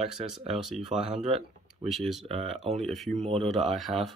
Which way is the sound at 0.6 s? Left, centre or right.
Centre.